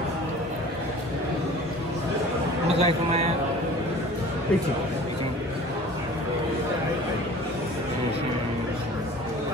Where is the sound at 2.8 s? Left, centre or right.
Centre.